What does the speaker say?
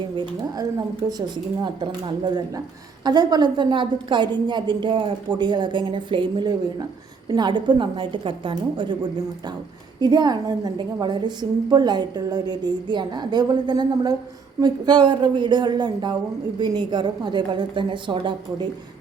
വരുന്നത്. അത് നമുക്ക് ശ്വസിക്കുന്നത് അത്ര നല്ലതല്ല. അതേപോലെ തന്നെ അത് കരിഞ്ഞ് അതിന്റെ പൊടികളൊക്കെ ഇങ്ങനെ ഫ്ലെയിമിൽ വീണ് പിന്നെ അടുപ്പ് നന്നായിട്ട് കത്താനും ഒരു ബുദ്ധിമുട്ടാവും. ഇതാണെന്നുണ്ടെങ്കിൽ വളരെ സിമ്പിളായിട്ടുള്ള ഒരു രീതിയാണ്. അതേപോലെ തന്നെ നമ്മൾ മിക്കവരുടെ വീടുകളിലുണ്ടാവും വിനീഗറും അതേപോലെ തന്നെ സോഡാപ്പൊടി.